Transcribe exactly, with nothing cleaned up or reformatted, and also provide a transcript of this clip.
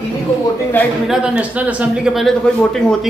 इन्हीं को voting right मिला था नेशनल असेंबली के पहले तो कोई वोटिंग होती।